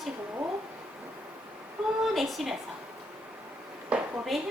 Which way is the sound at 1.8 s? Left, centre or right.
Centre.